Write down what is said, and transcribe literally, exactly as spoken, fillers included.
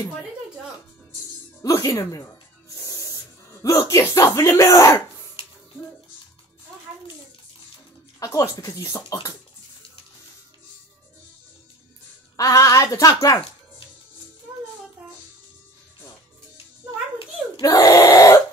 Why did I jump? Look in the mirror. Look yourself in the mirror! I don't have a mirror. Of course, because you're so ugly. I, I have the top ground. I don't know about that. Oh. No, I'm with you. No!